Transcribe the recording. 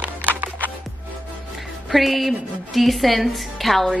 Pretty decent calorie